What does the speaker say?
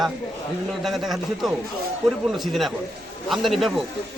বিভিন্ন জায়গায় দেখা দিচ্ছে, তো পরিপূর্ণ সিজন এখন, আমদানি ব্যাপক।